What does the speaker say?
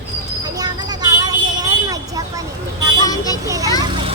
आणि आम्हाला गावाला गेल्यावर मज्जा पण येते, कारण की खेळायला.